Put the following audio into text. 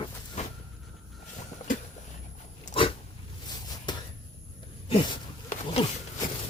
Utol.